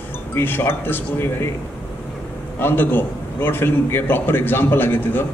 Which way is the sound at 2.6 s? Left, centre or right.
Left.